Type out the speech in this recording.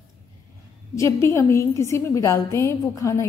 जब भी हम हींग किसी में भी डालते हैं वो खाना।